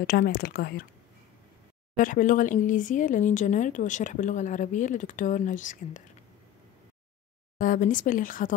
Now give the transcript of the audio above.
جامعة القاهرة. شرح باللغة الإنجليزية لنينجا نيرد، والشرح باللغة العربية لدكتور ناجي اسكندر. بالنسبة للخطوات.